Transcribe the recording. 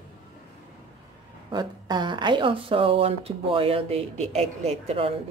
But I also want to boil the egg later on.